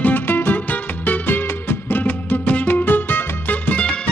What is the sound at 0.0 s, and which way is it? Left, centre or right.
Music, left.